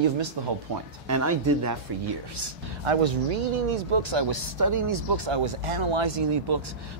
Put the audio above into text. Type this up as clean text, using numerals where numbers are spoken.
You've missed the whole point. And I did that for years. I was reading these books, I was studying these books, I was analyzing these books.